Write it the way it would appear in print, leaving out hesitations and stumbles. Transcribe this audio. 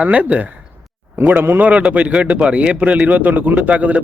அண்ணே உங்களோட முன்னோர்கள்ட்ட போயிட்டு கேட்டுப்பாரு, ஏப்ரல் 21 குண்டு தாக்குதல்.